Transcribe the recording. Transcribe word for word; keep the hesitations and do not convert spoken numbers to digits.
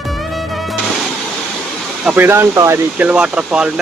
അപ്പൊ ഇതാണ് കേട്ടോ അരീക്കൽ വാട്ടർഫാളിന്റെ.